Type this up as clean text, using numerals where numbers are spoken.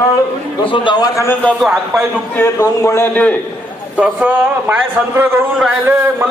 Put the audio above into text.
जसं दवाखान्यात जातो, हातपाय दुखते, दोन गोळ्या दे, तसं माय संत्र करून राहिले. मला.